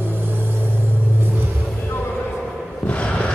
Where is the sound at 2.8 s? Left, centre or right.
Centre.